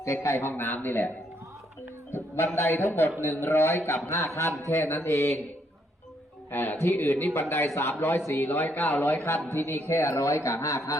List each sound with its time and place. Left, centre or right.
0.0 s a man's voice: left
2.1 s a man's voice: left
6.5 s a man's voice: left